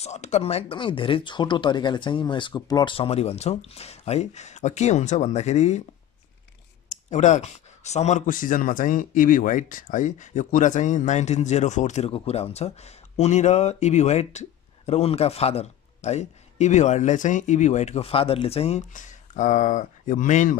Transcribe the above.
सर्टकटमा एकदमै धेरै छोटो तरिकाले चाहिँ म यसको प्लट समरी भन्छु है। के हुन्छ भन्दाखेरि एउटा समरको सिजनमा चाहिँ इबी व्हाइट है, यो कुरा चाहिँ 1904तिरको कुरा हुन्छ। उनी र इबी व्हाइट र उनका फादर है, इबी व्हाइटलाई चाहिँ इबी व्हाइटको फादरले चाहिँ यो मेन।